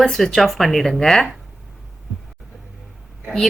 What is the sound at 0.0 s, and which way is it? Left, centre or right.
A woman's voice, centre.